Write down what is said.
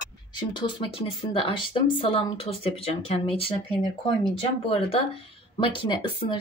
Şimdi tost makinesini de açtım. Salamlı tost yapacağım kendime. İçine peynir koymayacağım. Bu arada makine ısınır.